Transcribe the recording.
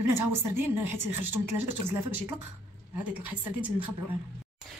البنات ها هو السردين، حيت خرجته من الثلاجة درتو في زلافه باش يطلق، هذا يطلق حيت السردين تنخبعو أنا.